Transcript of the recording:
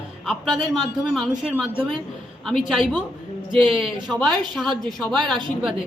আপনাদের মাধ্যমে, মানুষের মাধ্যমে আমি চাইব যে সবাই সাহায্যে, সবাই আশীর্বাদে।